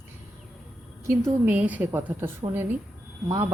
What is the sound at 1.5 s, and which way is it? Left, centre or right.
A woman's voice, right.